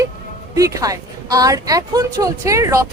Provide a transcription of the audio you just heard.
দীঘায়। আর এখন চলছে রথ।